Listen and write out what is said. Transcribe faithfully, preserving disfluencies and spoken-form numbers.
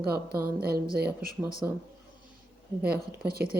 Qabdan əlimizə yapışmasın və yaxud paketə.